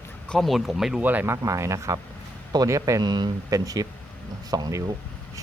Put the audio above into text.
ข้อมูลผมไม่รู้อะไรมากมายนะครับ ตัวนี้เป็นชิป 2 นิ้ว